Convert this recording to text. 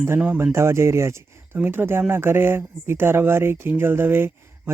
બંધનમાં બંધાવા જઈ રહ્યા છે. તો મિત્રો, તેમના ઘરે ગીતા રબારી, કિંજલ દવે.